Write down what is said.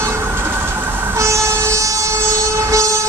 (no speech)